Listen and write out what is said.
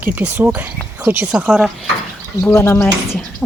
Пісок, хоч і Сахара була на місці.